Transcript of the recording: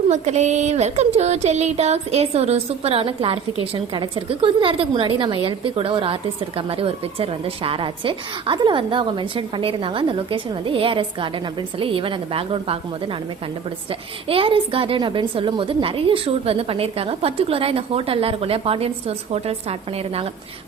மக்களே, welcome to Telly Talks. S, ஒரு சூப்பரான கிளாரிஃபிகேஷன் கிடைச்சிருக்கு. கொஞ்ச நேரத்துக்கு முன்னாடி நம்ம எல்பி கூட ஒரு ஆர்டிஸ்ட் இருக்க மாதிரி ஒரு பிக்சர் வந்து ஷேர் ஆச்சு. அதில் வந்து அவங்க மென்ஷன் பண்ணியிருந்தாங்க, அந்த லொகேஷன் வந்து ஏஆர்எஸ் கார்டன் அப்படின்னு சொல்லி. ஈவன் அந்த பேக்ரவுண்ட் பார்க்கும்போது நானுமே கண்டுபிடிச்சிட்டேன். ஏஆர்எஸ் கார்டன் அப்படின்னு சொல்லும்போது நிறைய ஷூட் வந்து பண்ணியிருக்காங்க. பர்டிகுலராக இந்த ஹோட்டல்லாம் இருக்கும் இல்லையா, பாண்டியன் stores hotel start பண்ணியிருந்தாங்க.